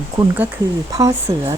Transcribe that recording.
คุณก็คือพ่อเสือ